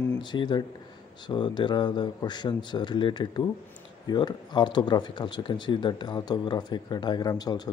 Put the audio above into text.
See that, so there are the questions related to your orthographic also. You can see that orthographic diagrams also.